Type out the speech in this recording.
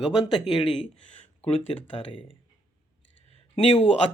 ಭಗವಂತ ಹೇಳಿ ಕುಳಿತಿರ್ತಾರೆ. ನೀವು.